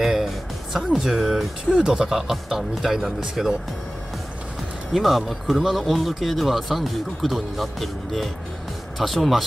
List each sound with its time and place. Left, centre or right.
0.0 s music: centre
0.9 s speech: centre
4.9 s speech: centre